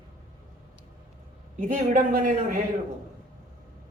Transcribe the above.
ಇದೇ ವಿಡಂಬನೆ ಅವ್ರು ಹೇಳಿರ್ಬೋದು.